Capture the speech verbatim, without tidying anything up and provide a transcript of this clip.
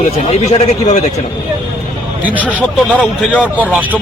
তুলেছেন, এই বিষয়টাকে কিভাবে দেখছেন আপনি? তিনশো সত্তর ধারা উঠে যাওয়ার পর রাষ্ট্র।